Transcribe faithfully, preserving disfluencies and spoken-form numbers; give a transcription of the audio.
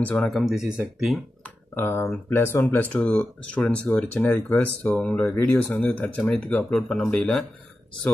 வணக்கம், this is Sakthi. Plus one plus two ஸ்டூடெண்ட்ஸ்க்கு ஒரு சின்ன ரிக்வெஸ்ட். ஸோ உங்களோட வீடியோஸ் வந்து தற்சமயத்துக்கு அப்லோட் பண்ண முடியல. ஸோ.